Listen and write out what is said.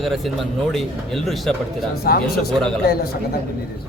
Cinema ನೋಡಿ ಎಲ್ಲರೂ ಇಷ್ಟಪಡ್ತೀರಾ, ಎಲ್ಲೂ ಬೋರ್ ಆಗಲ್ಲ. ಎಲ್ಲ ಸಖತ್ತಾಗಿ ಬಂದಿದೆ.